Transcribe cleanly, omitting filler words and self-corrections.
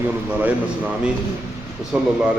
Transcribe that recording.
Onları ayırmasın. Amin. Ve sallallahu.